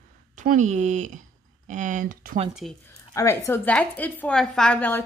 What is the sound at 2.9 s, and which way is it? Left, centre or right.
Speech, centre.